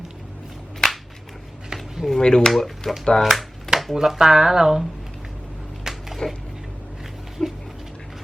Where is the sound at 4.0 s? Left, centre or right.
Centre.